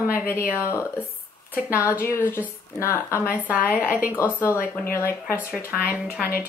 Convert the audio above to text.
My video, technology was just not on my side. I think also like when you're like pressed for time and trying to